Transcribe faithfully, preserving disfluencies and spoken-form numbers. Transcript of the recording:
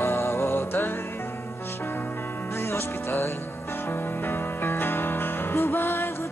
Há hotéis, nem hospitais. No bairro.